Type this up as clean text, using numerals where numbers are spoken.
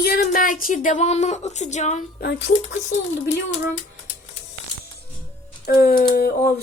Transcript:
Yarın belki devamını atacağım. Yani çok kısa oldu biliyorum. Abi.